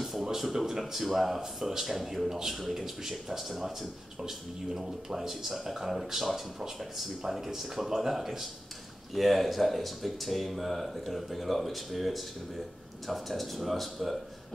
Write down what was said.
Foremost, we're building up to our first game here in Austria against Besiktas tonight, and I suppose for you and all the players, it's a kind of an exciting prospect to be playing against a club like that, I guess. Yeah, exactly. It's a big team. They're going to bring a lot of experience. It's going to be a tough test for us, but